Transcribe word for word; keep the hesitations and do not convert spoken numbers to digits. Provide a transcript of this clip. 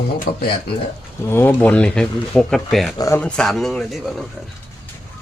หกกับแปดนั่นแหละ โอ้บนนี่ให้หกกับแปด เออมันสามหนึ่งเลยดิบางนั้น